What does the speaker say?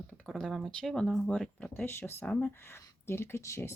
Тут королева мечей, вона говорить про те, що саме тільки честь.